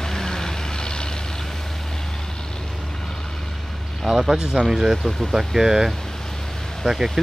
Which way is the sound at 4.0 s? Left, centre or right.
Centre.